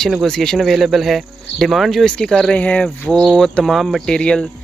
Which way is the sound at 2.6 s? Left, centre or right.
Left.